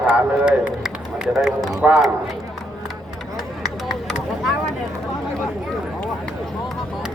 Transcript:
ฐานเลย มันจะได้มุมกว้าง